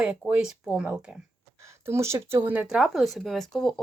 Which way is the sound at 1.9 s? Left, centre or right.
Right.